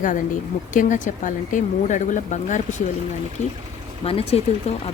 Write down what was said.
కాదండి, ముఖ్యంగా చెప్పాలంటే 3 అడుగుల బంగారపు శివలింగానికి మన చేతులతో.